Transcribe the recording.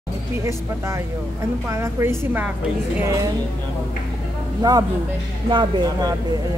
May PS pa tayo. Ano pa? Crazy Maki and Nabu. Nabe, Nabe. Ayan.